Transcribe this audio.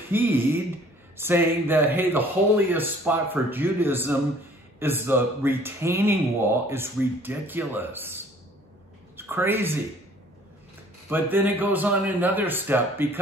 Lapid saying that, hey, the holiest spot for Judaism is the retaining wall is ridiculous. It's crazy. But then it goes on another step.